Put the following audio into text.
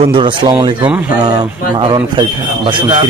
বন্ধুরা, আসসালামু আলাইকুম। R15 version 3।